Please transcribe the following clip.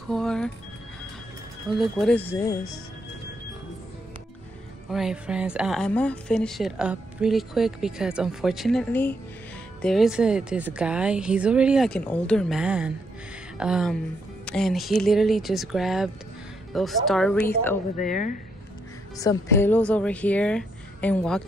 Core. Oh, look, what is this? All right, friends, I'm gonna finish it up really quick because unfortunately there is this guy. He's already like an older man, and he literally just grabbed those star wreath over there, some pillows over here, and walked.